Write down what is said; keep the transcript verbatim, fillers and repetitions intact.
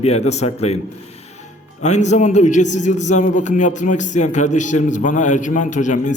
Bir yerde saklayın. Aynı zamanda ücretsiz yıldızname bakımı yaptırmak isteyen kardeşlerimiz bana Ercüment Hocam.